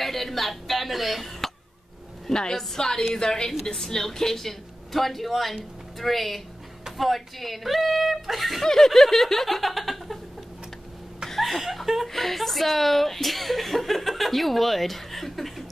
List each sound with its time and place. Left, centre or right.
0.0 s a sound: centre
2.5 s a woman's voice: centre
8.6 s speech: centre
11.4 s speech: centre
12.1 s speech: centre